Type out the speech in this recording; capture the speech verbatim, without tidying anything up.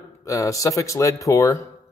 Uh, suffix lead core.